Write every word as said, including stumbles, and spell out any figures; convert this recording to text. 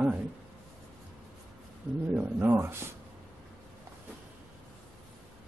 Really nice.